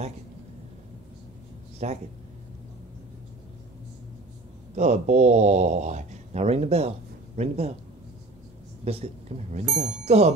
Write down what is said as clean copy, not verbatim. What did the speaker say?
Stack it. Stack it. Good boy. Now ring the bell. Ring the bell. Biscuit, come here. Ring the bell. Good.